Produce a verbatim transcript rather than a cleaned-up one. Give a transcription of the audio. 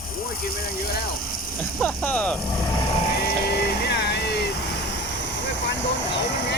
โอ้ยกินไปตั้งเยอะแล้ว ไอ้เนี่ยไอ้ ไม่ฟันโดนเขามันไง.